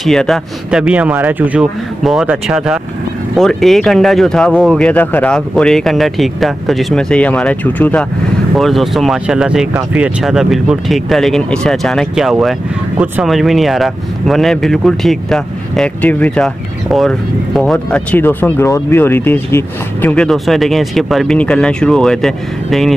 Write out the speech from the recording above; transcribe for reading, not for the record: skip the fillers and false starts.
किया था तभी हमारा चूचू बहुत अच्छा था। और एक अंडा जो था वो हो गया था ख़राब और एक अंडा ठीक था, तो जिसमें से ये हमारा चूचू था। और दोस्तों माशाल्लाह से काफ़ी अच्छा था, बिल्कुल ठीक था। लेकिन इसे अचानक क्या हुआ है कुछ समझ में नहीं आ रहा, वरना बिल्कुल ठीक था, एक्टिव भी था और बहुत अच्छी दोस्तों ग्रोथ भी हो रही थी इसकी। क्योंकि दोस्तों देखें इसके पर भी निकलना शुरू हो गए थे, लेकिन।